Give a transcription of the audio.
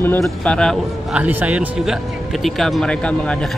Menurut para ahli sains juga, ketika mereka mengadakan